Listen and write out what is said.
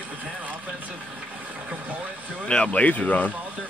Yeah, Blazers on.